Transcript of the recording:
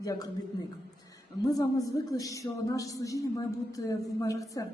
Як робітник. Ми з вами звикли, що наше служіння має бути в межах церкви.